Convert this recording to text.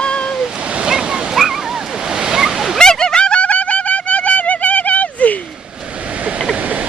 Mason, run, run, run, run, run, run, run, run, run, run.